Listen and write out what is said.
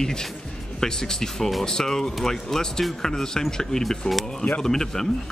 Base64. So, like, let's do kind of the same trick we did before and put them into Vim.